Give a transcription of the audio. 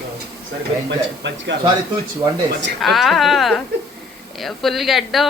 సరే, మంచి. Sorry, తూచ్ one day. Full గడ్డం.